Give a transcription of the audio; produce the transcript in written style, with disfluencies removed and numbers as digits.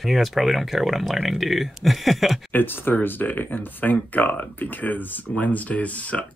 You guys probably don't care what I'm learning, do you? It's Thursday, and thank God, because Wednesdays suck.